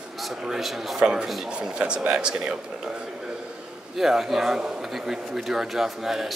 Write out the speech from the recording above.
Separation from defensive backs getting open enough. Yeah, I think we do our job from that aspect.